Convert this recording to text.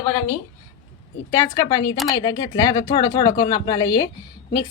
बघा, मी त्याच कपाने इथं मैदा घेतला आहे. आता थोडं थोडं करून आपल्याला हे मिक्स.